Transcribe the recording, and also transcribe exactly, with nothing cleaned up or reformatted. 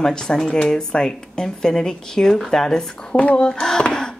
Much Sunny Days, like Infinity Cube. That is cool.